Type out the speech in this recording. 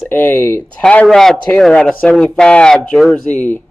A Tyrod Taylor out of 75 jersey.